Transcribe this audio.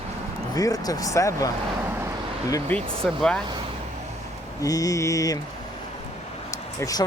Вірте в себе, любіть себе і якщо